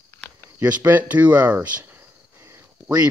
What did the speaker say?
You spent 2 hours.